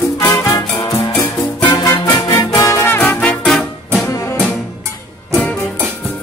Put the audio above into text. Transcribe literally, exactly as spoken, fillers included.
(no speech)